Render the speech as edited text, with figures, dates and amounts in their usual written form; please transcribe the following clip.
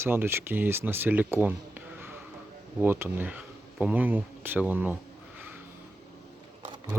Насадочки є на силикон. Вот вони. По-моєму, це воно.